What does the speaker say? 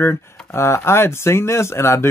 I had seen this, and I do